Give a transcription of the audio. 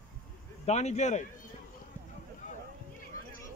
Дани, гледай!